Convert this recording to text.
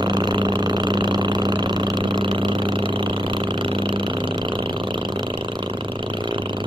(no speech)